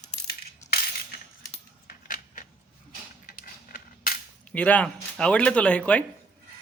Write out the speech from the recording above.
इरा, आवडले तुला हे कॉईन?